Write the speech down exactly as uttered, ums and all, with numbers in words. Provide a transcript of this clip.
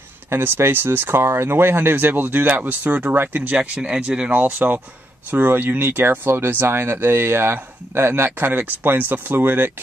and the space of this car. And the way Hyundai was able to do that was through a direct injection engine and also through a unique airflow design that they, uh, that, and that kind of explains the fluidic